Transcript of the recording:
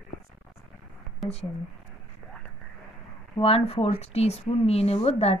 1/4 teaspoon নিয়ে নেব।